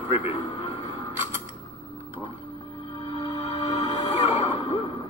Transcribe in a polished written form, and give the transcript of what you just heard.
Vedi.